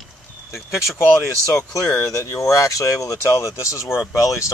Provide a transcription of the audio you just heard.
The picture quality is so clear that you were actually able to tell that this is where a belly